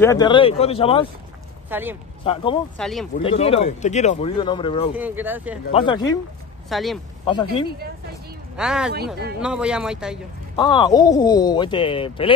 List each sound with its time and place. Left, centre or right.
0.0 s speech: centre
1.7 s speech: centre
2.2 s speech: centre
2.8 s speech: centre
3.2 s speech: centre
4.9 s speech: centre
5.7 s speech: centre
6.7 s speech: centre
7.2 s speech: centre
8.5 s speech: centre
8.9 s a woman's voice: right
9.4 s speech: centre
10.5 s speech: centre